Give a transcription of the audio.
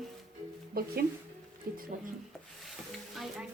Bakayım. Getir bakayım. Ay anne.